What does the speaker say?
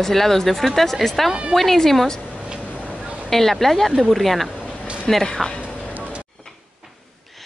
Los helados de frutas están buenísimos. En la playa de Burriana, Nerja.